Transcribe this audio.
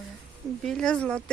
Біля Злати.